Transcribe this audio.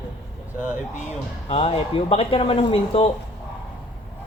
Sa FEU. Ah, FU. Bakit ka naman huminto?